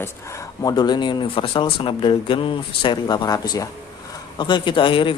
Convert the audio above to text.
Modul ini universal Snapdragon seri 800 ya. Oke, kita akhiri.